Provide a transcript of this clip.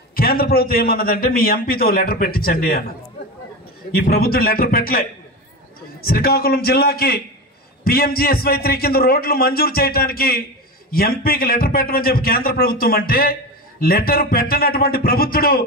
కేంద్ర ప్రభుత్వం ఏమన్నదంటే మీ ఎంపీతో లెటర్ పెట్టించండి అన్నది. ఈ ప్రభుత్వం లెటర్ పెట్టలే. శ్రీకాకుళం జిల్లాకి PMGSY 3 కింద రోడ్లు మంజూరు చేయడానికి ఎంపీకి లెటర్ పెట్టమని చెప్పి కేంద్ర ప్రభుత్వం అంటే లెటర్ పెట్టనటువంటి ప్రభుత్వుడు.